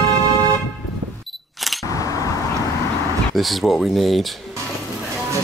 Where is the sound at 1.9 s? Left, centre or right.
Left.